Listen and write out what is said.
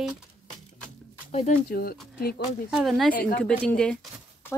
Why don't you click all this? Have a nice incubating day.